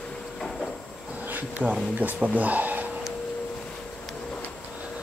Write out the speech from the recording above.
Шикарный, господа.